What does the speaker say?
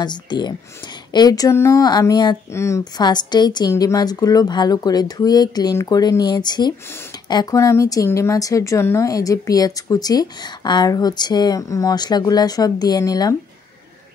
দিয়ে। এর জন্য আমি ফার্স্টেই চিংড়ি মাছগুলো ভালো করে ধুয়ে ক্লিন করে নিয়েছি। এখন আমি চিংড়ি মাছের জন্য এই যে পেঁয়াজ কুচি আর হচ্ছে মশলাগুলা সব দিয়ে নিলাম।